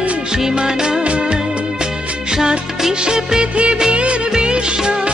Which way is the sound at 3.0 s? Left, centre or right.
Centre.